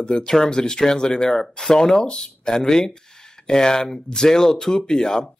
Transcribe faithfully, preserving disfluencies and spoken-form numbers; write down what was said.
The terms that he's translating there are phthonos, envy, and zelotupia,